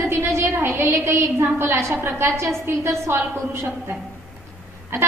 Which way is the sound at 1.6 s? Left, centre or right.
Right.